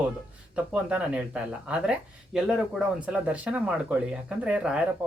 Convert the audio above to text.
ತಪ್ಪು ಅಂತ ನಾನು ಹೇಳ್ತಾ ಇಲ್ಲ. ಆದರೆ ಎಲ್ಲರೂ ಕೂಡ ಒಂದ್ಸಲ ದರ್ಶನ ಮಾಡ್ಕೊಳ್ಳಿ. ಯಾಕಂದರೆ ರಾಯರ.